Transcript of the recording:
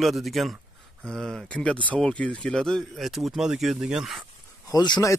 Degan kimgadir savol keladi, aytib o'tmadi degan. Hozir shuni.